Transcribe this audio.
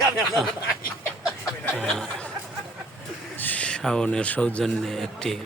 শাওনের সৌজন্যে একটি।